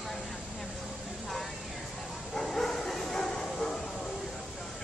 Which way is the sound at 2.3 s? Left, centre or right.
Centre.